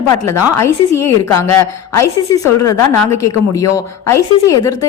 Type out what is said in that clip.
கட்டுப்பாட்டுல தான் ஐசிசியே இருக்காங்க. ஐசிசி சொல்றதுதான் நாங்க கேட்க முடியும். ஐசிசி எதிர்த்து